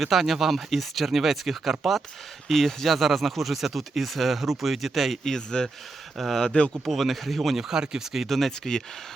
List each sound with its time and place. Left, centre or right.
0.0 s speech: centre
5.2 s speech: left
6.1 s speech: centre
7.5 s speech: centre
8.3 s speech: centre